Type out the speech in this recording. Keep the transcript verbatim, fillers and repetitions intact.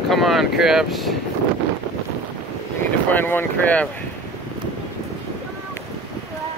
Come on, crabs. We need to find one crab.